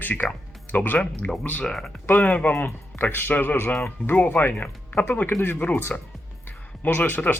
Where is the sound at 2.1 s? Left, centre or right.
Left.